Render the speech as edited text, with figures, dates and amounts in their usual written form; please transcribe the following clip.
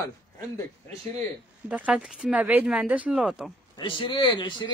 عندك 20. دقات لك تما بعيد ما عندهاش l'auto. 20 20.